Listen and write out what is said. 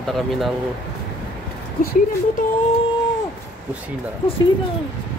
Punta kami ng Kusina mo to! Kusina. Kusina!